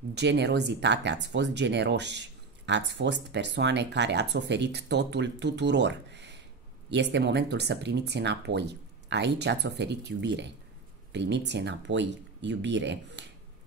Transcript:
Generozitate, ați fost generoși, ați fost persoane care ați oferit totul tuturor. Este momentul să primiți înapoi. Aici ați oferit iubire. Primiți înapoi iubire.